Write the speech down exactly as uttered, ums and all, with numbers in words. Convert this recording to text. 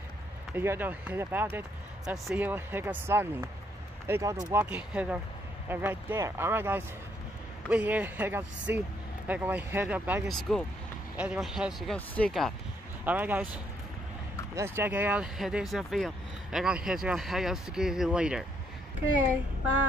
If you don't hear about it, I'll see you in Sunny. I got to walk in right there. Alright guys, we here I got to see I go head back to school and I go see. Alright guys, let's check it out. It is a field. I got his I'll see you later. Okay, bye.